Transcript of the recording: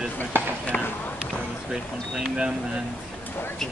As much as we can. It was great fun playing them, and.